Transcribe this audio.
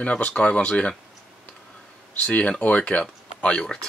Minäpäs kaivan siihen oikeat ajurit.